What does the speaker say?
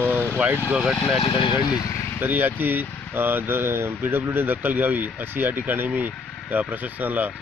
वाईट घटना या ठिकाणी घडली तरी याची PWD दखल घ्यावी अशी या ठिकाणी मी प्रशासनाला.